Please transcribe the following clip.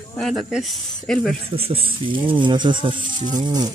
No me toques, Elber. No seas así, no seas así.